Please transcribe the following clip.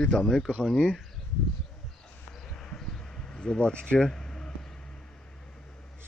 Witamy, kochani. Zobaczcie.